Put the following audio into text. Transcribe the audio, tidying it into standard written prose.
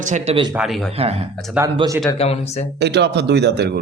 সাইডটা বেশ ভারী হয়। হ্যাঁ হ্যাঁ। আচ্ছা, দাঁত বয়স এটার কেমন হয়েছে? এটাও আপনার দুই দাঁতের গরু।